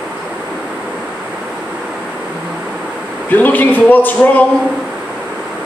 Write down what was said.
If you're looking for what's wrong,